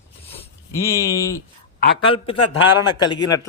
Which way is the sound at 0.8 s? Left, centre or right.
Centre.